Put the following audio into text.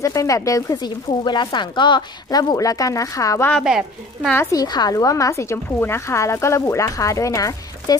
จะเป็นแบบเดิมคือสีชมพูเวลาสั่งก็ระบุแล้วกันนะคะ ว่าแบบม้าสีขาวหรือว่าม้าสีชมพูนะคะ แล้วก็ระบุราคาด้วยนะ